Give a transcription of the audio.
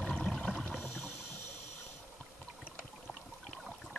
(no speech)